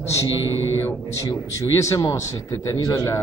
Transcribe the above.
Si hubiésemos tenido la